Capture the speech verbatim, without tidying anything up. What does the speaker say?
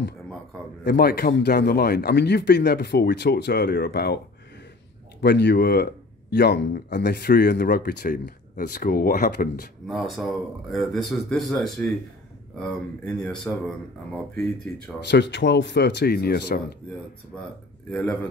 It might come. Yeah. It might come down the line. I mean, you've been there before. We talked earlier about when you were young and they threw you in the rugby team at school. What happened? No, so uh, this is this is actually um, in year seven, and my P E teacher. So it's twelve, thirteen, year seven. so About, yeah, it's about yeah, eleven.